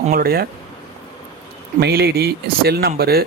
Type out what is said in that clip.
உங்களுடைய mail ID, cell number.